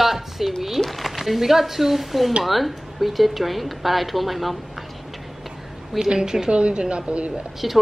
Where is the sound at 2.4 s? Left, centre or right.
Centre.